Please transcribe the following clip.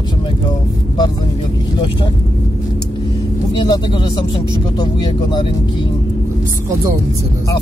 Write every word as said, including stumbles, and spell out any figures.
Zobaczymy go w bardzo niewielkich ilościach. Głównie dlatego, że Samsung przygotowuje go na rynki wschodzące.